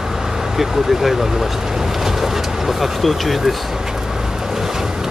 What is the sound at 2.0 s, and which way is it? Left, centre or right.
Vehicle, centre.